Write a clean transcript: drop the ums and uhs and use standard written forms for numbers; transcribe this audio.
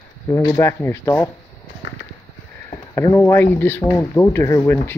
You want to go back in your stall? I don't know why you just won't go to her when she